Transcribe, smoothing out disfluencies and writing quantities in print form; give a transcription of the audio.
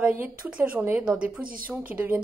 Travailler toute la journée dans des positions qui deviennent.